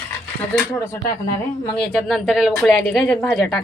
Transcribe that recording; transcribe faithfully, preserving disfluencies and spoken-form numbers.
अजून थोडंसं टाकणार आहे. मग याच्यात नंतर याला उकळी आली का याच्यात भाज्या टाक.